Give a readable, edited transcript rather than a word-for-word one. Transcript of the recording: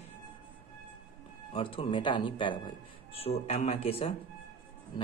अर्थो, मेटा अनि प्यारा भयो। सो एममा के छ?